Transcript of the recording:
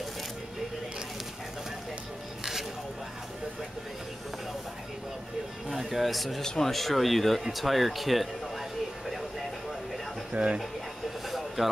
Alright guys, so I just want to show you the entire kit. Okay, got